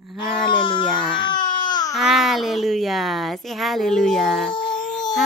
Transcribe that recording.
Hallelujah. Hallelujah. Say hallelujah.